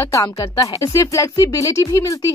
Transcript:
काम करता है। इससे फ्लेक्सिबिलिटी भी मिलती।